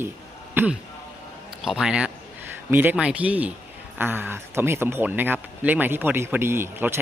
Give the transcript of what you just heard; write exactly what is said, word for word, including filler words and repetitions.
ขออภัยนะฮะ มีเลขไมล์ที่อ่าสมเหตุสมผลนะครับ เลขไมล์ที่พอดีพอดีรถใช้